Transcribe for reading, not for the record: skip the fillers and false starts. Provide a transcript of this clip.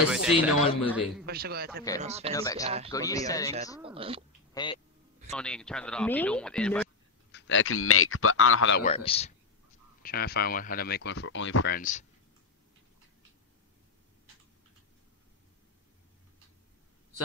I see no one moving. Okay, Novex, go to your settings. Hit owning, turn that off. You don't want anybody that I can make, but I don't know how that works. Trying to find one how to make one for only friends.